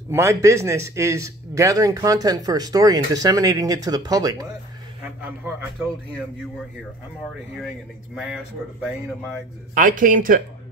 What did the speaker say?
My business is gathering content for a story and disseminating it to the public. What? I'm hard. I told him you weren't here. I'm hard of hearing, and these masks are the bane of my existence. I came to.